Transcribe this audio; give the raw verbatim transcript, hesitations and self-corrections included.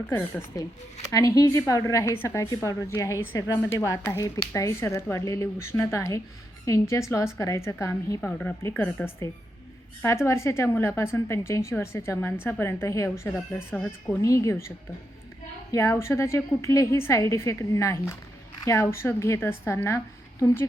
करत असते. आणि ही जी पावडर आहे, सकाळची पावडर जी आहे, शरीरामध्ये वात आहे, पित्त आहे, शरीरात वाढलेली उष्णता आहे, इंचेस लॉस करायचं काम ही पावडर आपली करत असते. पाच वर्षाच्या मुलापासून पंच्याऐंशी वर्षाच्या माणसापर्यंत हे औषध आपलं सहज कोणीही घेऊ शकतं. या औषधाचे कुठलेही साईड इफेक्ट नाही. या औषध घेत असताना तुमची.